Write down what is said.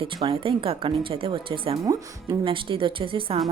పట్టించుకొని అయితే ఇంకా అక్కడి నుంచి అయితే వచ్చేసాము. నెక్స్ట్ ఇది వచ్చేసి.